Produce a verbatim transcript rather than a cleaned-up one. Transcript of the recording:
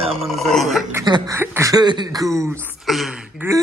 Amınıza koyayım. Grey Goose. Grey.